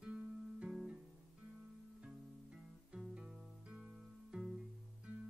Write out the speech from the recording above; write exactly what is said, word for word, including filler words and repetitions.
(no speech)